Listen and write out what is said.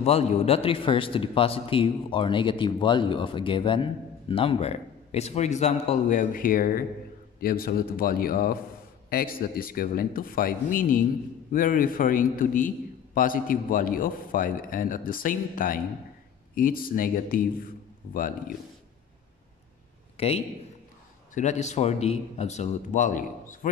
Value that refers to the positive or negative value of a given number. Okay, so for example, we have here the absolute value of x that is equivalent to 5, meaning we are referring to the positive value of 5 and at the same time its negative value. Okay, so that is for the absolute value. So for